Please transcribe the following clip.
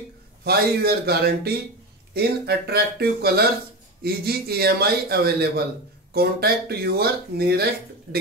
5 year guarantee in attractive colours, easy EMI available. Contact your nearest.